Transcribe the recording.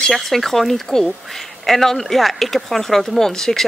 Zegt, vind ik gewoon niet cool. En dan, ja, ik heb gewoon een grote mond. Dus ik zeg.